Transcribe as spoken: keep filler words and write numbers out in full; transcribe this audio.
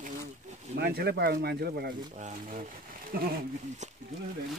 मान्छेलाई पायो भने मान्छेलाई पठाइदिनु।